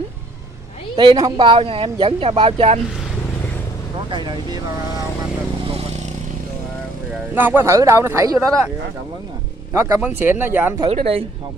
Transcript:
Ti nó không bao nha, em dẫn cho bao cho anh. Có cây này kia là ông anh là cục. Nó không có thử đâu, nó thảy vô đó đó. Nó cảm ứng xịn đó, giờ anh thử đó đi.